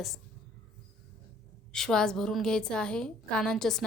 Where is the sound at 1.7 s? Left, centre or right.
Centre.